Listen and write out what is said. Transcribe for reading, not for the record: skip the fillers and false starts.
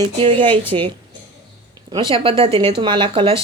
तीळ घ्यायचे. अशा पद्धतीने तुम्हाला कलश.